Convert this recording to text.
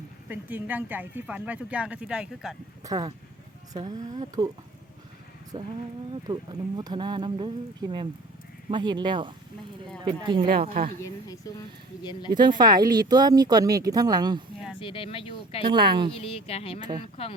เป็นจริงดังใจที่ฝันไว้ทุกอย่างก็สิได้คือกัน ค่ะ สาธุ สาธุอนุโมทนานำเด้อพี่แหม่มมาเห็นแล้ว มาเห็นแล้ว เป็นจริงแล้วค่ะ ให้เย็นให้ซุ่มให้เย็นแล้ว อยู่เทิงฝ่าอีหลีตัวมีก้อนเมฆอยู่ทางหลัง สิได้มาอยู่ใกล้ ข้างล่าง อีหลีก็ให้มันคล่อง